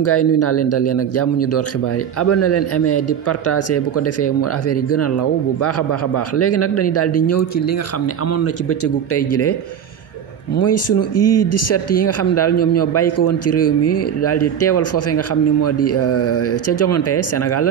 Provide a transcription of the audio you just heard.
Gars yi, nuyu naa leen, dal leen ak jàmm. Ñu door xibaar yi. Abonné leen, aimé, di partagé, bu ko defee mu affaire yi gën a law bu baax a baax a baax. Léegi nag dañuy daal di ñëw ci li nga xam ne amoon na ci bëccëgu tey jilee, muy sunu U17 yi nga xam ne daal ñoom ñoo bàyyi ko woon ci réew mi, daal di teewal foofee nga xam ni moo di ca jongante Sénégal.